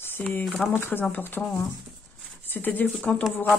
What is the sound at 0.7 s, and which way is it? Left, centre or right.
Speech, left.